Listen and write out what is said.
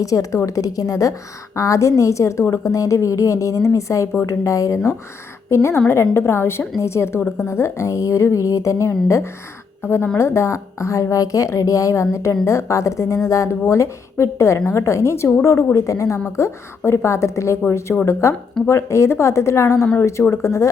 ചേർത്ത് കൊടുത്തിരിക്കുന്നത്. ആദ്യം നെയ്യ് ചേർത്ത് കൊടുക്കുന്നതിന്റെ വീഡിയോ എന്റെ നിന്ന് മിസ്സായി പോയിട്ടുണ്ടായിരുന്നു. പിന്നെ നമ്മൾ 2 പ്രാവശ്യം നെയ്യ് ചേർത്ത് കൊടുക്കുന്നത് ഈ ഒരു വീഡിയോയിൽ തന്നെ ഉണ്ട്. അപ്പോൾ നമ്മൾ ദാ ഹൽവയ്ക്ക് റെഡിയായി വന്നിട്ടുണ്ട്. പാത്രത്തിൽ നിന്ന് ദാ അതുപോലെ വിട്ട് വരണം കേട്ടോ. ഇനി ചൂടോടുകൂടി തന്നെ നമുക്ക് ഒരു പാത്രത്തിലേക്ക് ഒഴിച്ചു കൊടുക്കാം. അപ്പോൾ ഏത് പാത്രത്തിലാണോ നമ്മൾ ഒഴിച്ചു കൊടുക്കുന്നത്